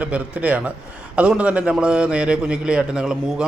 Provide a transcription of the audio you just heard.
Birthday ആണ്. അതുകൊണ്ട് തന്നെ നമ്മൾ നേരെ കുഞ്ഞിക്കിളിയായിട്ട് ഞങ്ങൾ.